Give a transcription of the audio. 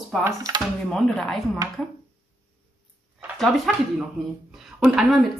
Basis von Vemonde der Eigenmarke. Ich glaube, ich hatte die noch nie. Und einmal mit